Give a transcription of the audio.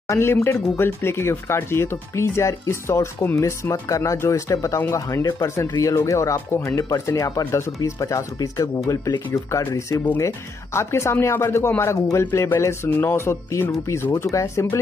Unlimited Google play के gift card चाहिए तो प्लीज यार इस शॉर्ट्स को मिस मत करना। जो स्टेप बताऊंगा 100% रियल हो गए और आपको 100% यहाँ पर 10 रुपीज 50 रुपीज के गूगल प्ले के gift card receive होंगे। आपके सामने यहाँ पर देखो हमारा Google play balance 903 rupees हो चुका है। सिंपली।